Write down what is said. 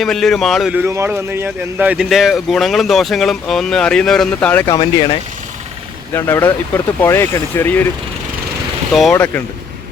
വലിയൊരു mall, Lulu mall വന്നു കഴിഞ്ഞാൽ എന്താ ഇതിന്റെ ഗുണങ്ങളും ദോഷങ്ങളും ഒന്ന് അറിയുന്നവരൊന്ന് താഴെ കമൻറ്റ് ചെയ്യണേ. ഇതുണ്ട് അവിടെ ഇപ്പുറത്ത് പുഴയൊക്കെ ഉണ്ട്, ചെറിയൊരു തോടൊക്കെ ഉണ്ട്.